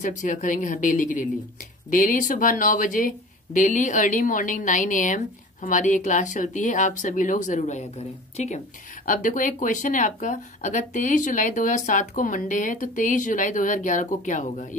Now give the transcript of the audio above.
सब सीखा करेंगे डेली की डेली, डेली सुबह 9 बजे, daily early morning 9 AM हमारी ये क्लास चलती है। आप सभी लोग जरूर आया करें, ठीक है। अब देखो एक क्वेश्चन है आपका, अगर 23 जुलाई 2007 को मंडे है तो 23 जुलाई 2011 को क्या होगा?